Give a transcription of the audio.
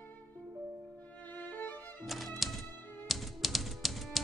(no speech)